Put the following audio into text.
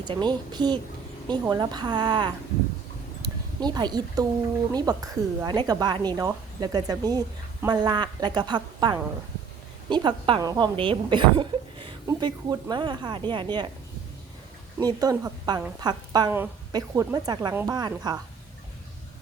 จะมีพริก มีโหระพา มีผักอีตู มีบักเขือในกระบะนี่เนาะ แล้วก็จะมีมะระ แล้วก็ผักปัง มีผักปังพร้อมเด้ ผมไปขุดมาค่ะ เนี่ย นี่ต้นผักปัง ผักปังไปขุดมาจากหลังบ้านค่ะ